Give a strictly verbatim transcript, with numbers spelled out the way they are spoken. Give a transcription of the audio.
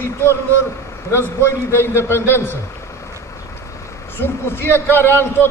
Războiului de Independență. Sunt cu fiecare an tot